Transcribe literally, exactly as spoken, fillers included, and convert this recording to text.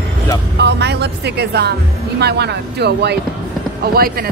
Yeah. Oh, my lipstick is, um, you might wanna do a wipe. A wipe and a